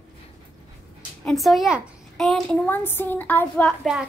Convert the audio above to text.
And so yeah, and in one scene I brought back